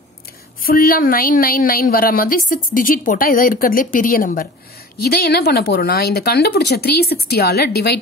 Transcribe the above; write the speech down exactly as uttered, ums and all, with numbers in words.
ஃபுல்லா nine nine nine வர மாதிரி சிக்ஸ் டிஜிட் போட்டா இதான் இருக்கிறதுலே பெரிய நம்பர். இதை என்ன பண்ண போறோம்னா இந்த கண்டுபிடிச்ச த்ரீ சிக்ஸ்டியால டிவைட்.